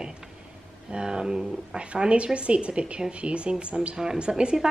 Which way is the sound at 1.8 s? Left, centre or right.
Right.